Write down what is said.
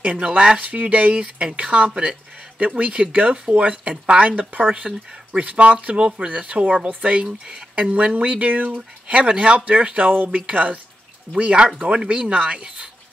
In the last few days and confident that we could go forth and find the person responsible for this horrible thing. And when we do, heaven help their soul, because we aren't going to be nice.